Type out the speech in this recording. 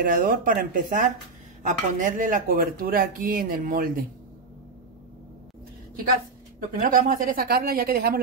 Para empezar a ponerle la cobertura aquí en el molde. Chicas, lo primero que vamos a hacer es sacarla ya que dejamos.